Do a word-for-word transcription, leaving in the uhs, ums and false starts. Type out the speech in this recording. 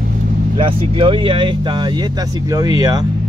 La ciclovía esta y esta ciclovía.